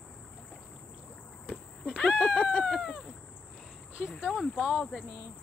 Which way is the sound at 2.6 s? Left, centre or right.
Centre.